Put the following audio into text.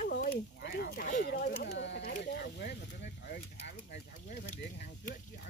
Rồi, cái xạ gì rồi mà ông xạ Xạ quế mà tôi nói trời ơi, xạ lúc này xạ quế phải điện hàng trước chứ.